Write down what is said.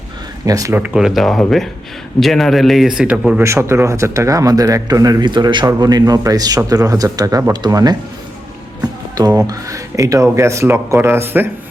Gas load করে দেওয়া হবে। জেনারেল এই এসিটা পড়বে 17,000 টাকা। আমাদের এক টনের ভিতরে সর্বনিম্ন প্রাইস 17,000 টাকা বর্তমানে। তো এটাও গ্যাস লক করা আছে।